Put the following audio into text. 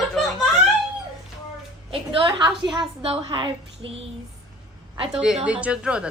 Drawing sila. Ignore how she has no hair, please. I don't know. Did you draw the